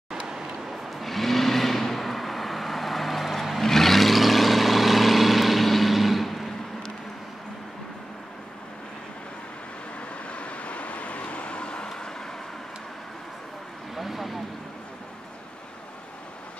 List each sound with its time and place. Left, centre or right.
0.7 s vehicle: centre
10.3 s vehicle: left
13.9 s a sound: centre